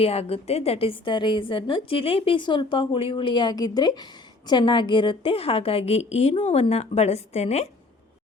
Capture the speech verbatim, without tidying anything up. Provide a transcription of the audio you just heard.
ಆಗುತ್ತೆ. That is the reason. Jalebi ಸ್ವಲ್ಪ ಹುಳಿ ಹುಳಿಯಾಗಿದ್ದರೆ ಚೆನ್ನಾಗಿರುತ್ತೆ, ಹಾಗಾಗಿ ಈನೋವನ್ನು ಬಳಸ್ತೇನೆ.